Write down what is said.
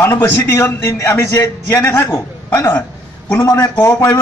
মানুহ বেছি দিন আমি জীয়াই নাথাকোঁ, হয় নহয়? কোনো মানুহে ক'ব পাৰিব।